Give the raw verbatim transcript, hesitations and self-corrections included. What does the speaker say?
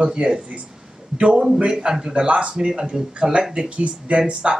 Here is this. Don't wait until the last minute until you collect the keys, then start.